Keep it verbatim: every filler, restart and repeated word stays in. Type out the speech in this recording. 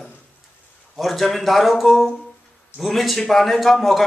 और जमींदारों को भूमि छिपाने का मौका।